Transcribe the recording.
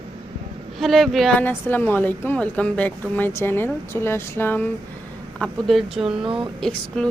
Hello everyone, আসসালামু আলাইকুম, welcome back to my channel. চলে আসলাম আপুদের জন্য।